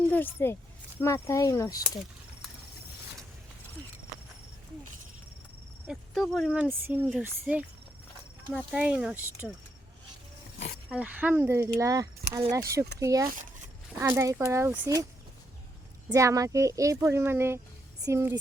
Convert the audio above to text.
ধরছে, মাথায় নষ্ট। এত পরিমাণ সিম ধরছে, মাথায় নষ্ট। আলহামদুলিল্লাহ, আল্লাহ শুক্রিয়া আদায় করা উচিত যে আমাকে এই পরিমাণে সিম।